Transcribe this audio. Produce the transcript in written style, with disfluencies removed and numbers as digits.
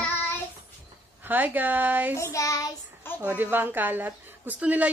Hi guys! Hey guys! O, di ba ang kalat? Gusto nila.